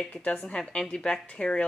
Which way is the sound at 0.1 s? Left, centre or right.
Left.